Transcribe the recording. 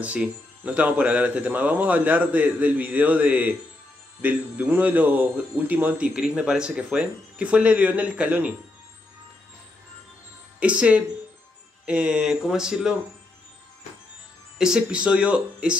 Sí, no estamos por hablar de este tema. Vamos a hablar del video de uno de los últimos Anticris, me parece que fue el de Lionel Scaloni. Ese, ¿cómo decirlo? Ese episodio es